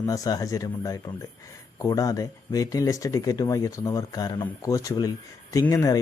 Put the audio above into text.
സാഹചര്യമുണ്ടായിട്ടുണ്ട്. കൂടാതെ waiting list ടിക്കറ്റുമായി എത്തുന്നവർ കാരണം കോച്ചുകളിൽ തിങ്ങി.